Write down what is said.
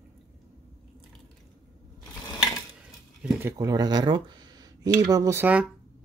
Miren qué color agarró. Y vamos a